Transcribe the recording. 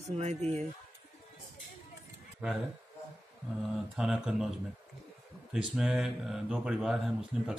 सुनाई दी है। है थाना कन्नौज में। तो इसमें दो परिवार हैं, मुस्लिम पक्ष।